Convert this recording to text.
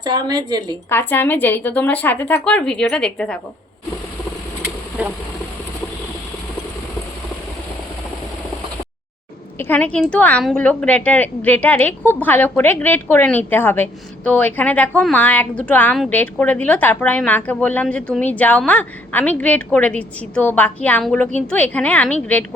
কাঁচা আমের জেলি। কাঁচা আমের জেলি। তো তোমরা সাথে থাকো আর ভিডিওটা দেখতে থাকো। এখানে কিন্তু আমগুলো গ্রেটারে খুব ভালো করে গ্রেট করে নিতে হবে। তো এখানে দেখো মা এক দুটো আম গ্রেট করে দিল, তারপর আমি মাকে বললাম যে তুমি যাও মা, আমি গ্রেট করে দিচ্ছি। তো বাকি আমগুলো কিন্তু এখানে আমি গ্রেট।